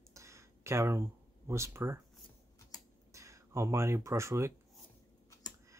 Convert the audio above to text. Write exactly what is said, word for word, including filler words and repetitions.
Cavern Whisper, Almighty Brushwagg.